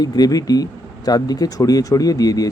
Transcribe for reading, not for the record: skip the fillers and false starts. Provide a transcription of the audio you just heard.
Gravity চারদিকে ছড়িয়ে ছড়িয়ে দিয়ে দিয়েছি।